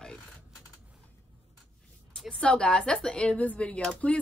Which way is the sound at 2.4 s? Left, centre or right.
Centre.